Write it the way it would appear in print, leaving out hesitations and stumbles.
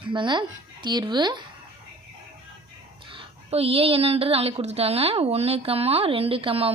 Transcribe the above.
பாருங்க, தீர்வு. இப்போ ஏ என்னன்றது அவங்களே கொடுத்துட்டாங்க. 1, 2,